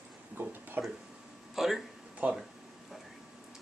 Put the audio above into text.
Go with the putter. Putter? Putter. Putter.